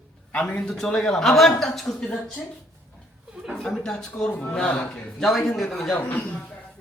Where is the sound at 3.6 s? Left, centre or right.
Centre.